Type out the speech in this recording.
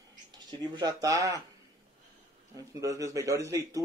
Este livro já está uma das minhas melhores leituras.